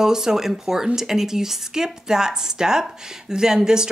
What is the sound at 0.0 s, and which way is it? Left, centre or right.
Speech, centre.